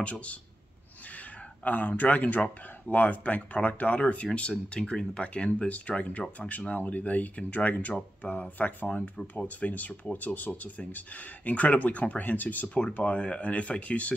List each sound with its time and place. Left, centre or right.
0.0 s speech: left
1.6 s speech: left
12.6 s speech: left